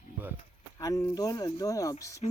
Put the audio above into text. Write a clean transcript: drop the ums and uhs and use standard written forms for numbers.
आणि दोन दोन.